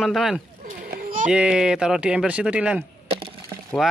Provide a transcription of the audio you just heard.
Teman-teman. Ye, taruh di ember situ, Dilan. Wah.